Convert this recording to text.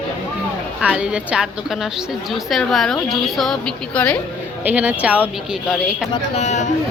আর এই যে চার দোকান আসছে, জুসের বারও, জুসও বিক্রি করে, এখানে চাও বিক্রি করে। এখানে পাতলা।